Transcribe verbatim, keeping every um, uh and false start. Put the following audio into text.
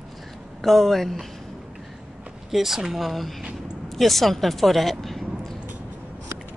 Go and get some, um, get something for that.